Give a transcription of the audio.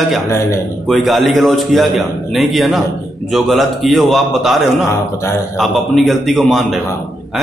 क्या? नहीं। कोई गाली गलौज किया क्या? नहीं किया ना? जो गलत किए वो आप बता रहे हो ना? हाँ, बता रहे हैं। आप अपनी गलती को मान रहे हो? हाँ।